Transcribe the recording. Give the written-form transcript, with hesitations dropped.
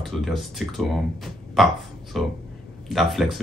To just stick to one path. So that flexibility.